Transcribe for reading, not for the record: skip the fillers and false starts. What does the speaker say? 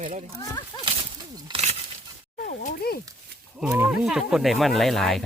มื้อนี้มีทุกคนได้มันหลายๆ